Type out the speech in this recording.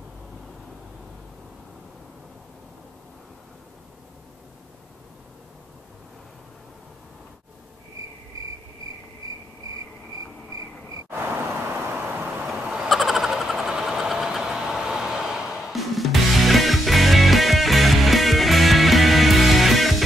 (no speech)